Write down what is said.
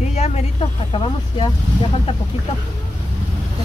Sí, ya merito, acabamos, ya falta poquito.